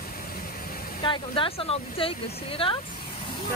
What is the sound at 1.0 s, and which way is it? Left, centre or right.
Speech, centre.